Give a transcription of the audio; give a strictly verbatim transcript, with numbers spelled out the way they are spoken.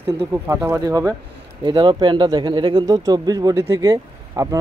কিন্তু খুব ফাটাফাটি হবে। এটারও প্যান্টটা দেখেন, এটা কিন্তু চব্বিশ বডি থেকে আপনার।